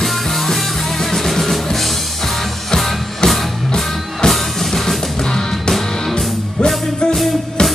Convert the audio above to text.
Well, bienvenue.